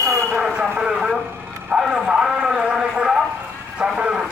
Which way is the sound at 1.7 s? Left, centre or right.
Centre.